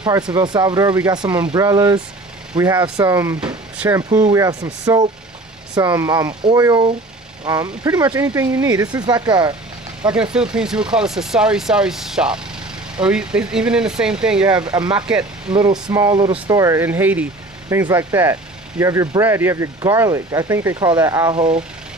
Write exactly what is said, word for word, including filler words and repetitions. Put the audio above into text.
Parts of El Salvador, we got some umbrellas, we have some shampoo, we have some soap, some um, oil, um, pretty much anything you need. This is like a, like in the Philippines, you would call this a sari sari shop. Or you, they, even in the same thing, you have a market, little small little store in Haiti, things like that. You have your bread, you have your garlic. I think they call that ajo.